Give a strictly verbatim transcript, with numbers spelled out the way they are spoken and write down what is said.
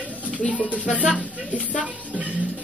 Oui, il faut que je fasse ça et ça.